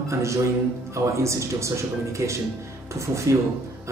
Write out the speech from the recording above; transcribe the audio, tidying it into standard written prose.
And join our Institute of Social Communication to fulfill.